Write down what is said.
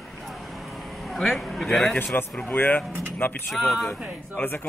Okay, you Jarek jeszcze raz próbuje napić się wody, ale z jaką